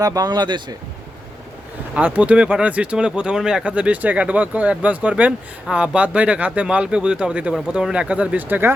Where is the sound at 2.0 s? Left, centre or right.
Centre.